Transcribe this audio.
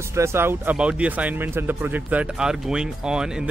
Stress out about the assignments and the projects that are going on in the